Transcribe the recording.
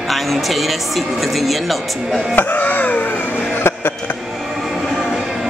I ain't gonna tell you that secret because then you know too much.